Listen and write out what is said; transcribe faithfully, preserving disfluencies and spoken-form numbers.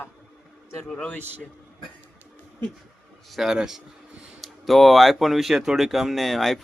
જરૂર અવશ્ય. સરસ. તો આઈફોન વિશે થોડીક અમને.